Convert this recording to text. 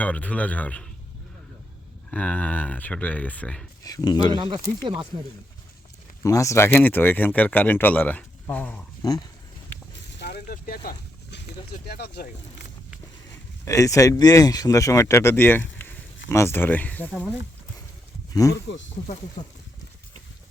ঝড়, ধুলা ঝড়। হ্যাঁ, ছোট হয়ে গেছে। সুন্দর। আমরা ঠিকই মাছ মেরে। মাছ রাখেনি তো এখানকার কারেন্টওয়ালারা। হ্যাঁ, কারেন্টের টেটা, এটা হচ্ছে টেটার জায়গা। এই সাইড দিয়ে সন্ধ্যার সময় টাটা দিয়ে মাছ ধরে। টেটা মানে? হুম? খোসা খোসা।